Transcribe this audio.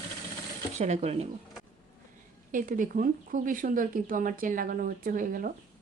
সেলাই করে নেব। এই তো দেখুন খুবই সুন্দর কিন্তু আমার চেন লাগানো হচ্ছে, হয়ে গেল।